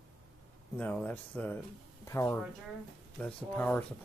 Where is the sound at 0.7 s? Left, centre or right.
Centre.